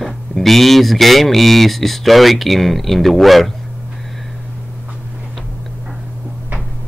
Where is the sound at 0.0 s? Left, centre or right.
Centre.